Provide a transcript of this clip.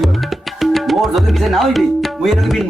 মোর যদি বিচার না হইবে, মুই এরকম।